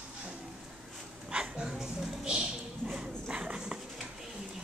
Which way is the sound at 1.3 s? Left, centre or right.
Centre.